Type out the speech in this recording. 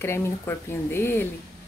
Creme no corpinho dele.